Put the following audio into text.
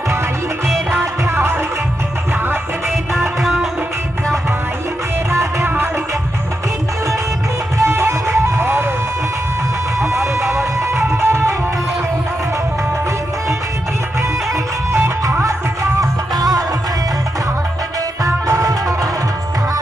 और हमारे बाबा जी।